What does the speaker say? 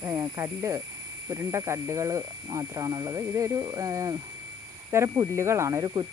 കല്ല്, ഉരുണ്ട കല്ലുകൾ മാത്രമാണുള്ളത്. ഇതൊരു തരം പുല്ലുകളാണ്. ഒരു.